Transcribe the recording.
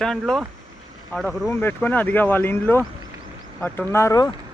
స్టాండ్లో ఆడ ఒక రూమ్ పెట్టుకొని అదిగా వాళ్ళ ఇండ్లు అట్టున్నారు.